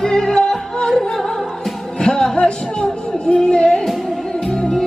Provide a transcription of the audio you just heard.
날아가셨네.